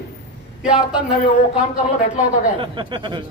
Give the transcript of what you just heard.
त्या अर्थात नव्हे, ओ काम करायला भेटला होता काय?